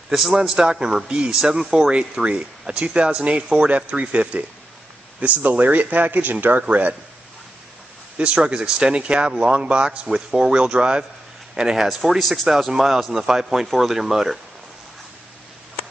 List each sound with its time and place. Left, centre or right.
0.3 s a man's voice: centre; by 7.0 s right
8.4 s a man's voice: centre